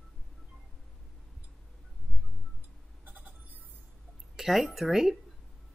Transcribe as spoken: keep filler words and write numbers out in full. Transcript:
Okay, three.